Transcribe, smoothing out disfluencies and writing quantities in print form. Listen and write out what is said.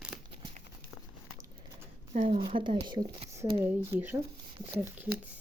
Гадаю, що це їжа. Це в кінці.